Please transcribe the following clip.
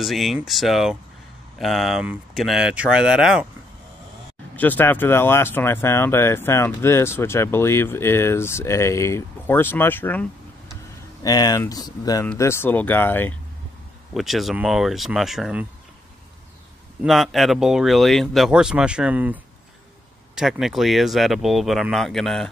Ink, so gonna try that out. Just after that last one I found this, which I believe is a horse mushroom, and then this little guy, which is a mower's mushroom. Not edible, really. The horse mushroom technically is edible, but I'm not gonna.